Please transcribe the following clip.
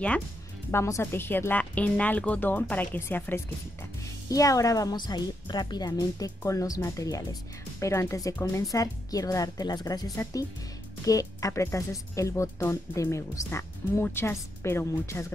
Vamos a tejerla en algodón para que sea fresquecita. Y ahora vamos a ir rápidamente con los materiales. Pero antes de comenzar, quiero darte las gracias a ti que apretases el botón de me gusta. Muchas, pero muchas gracias.